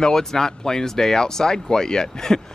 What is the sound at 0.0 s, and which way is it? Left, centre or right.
Speech, centre.